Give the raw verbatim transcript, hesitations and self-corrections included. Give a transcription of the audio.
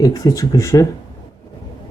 Eksi çıkışı.